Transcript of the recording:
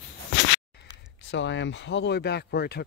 So I am all the way back where I took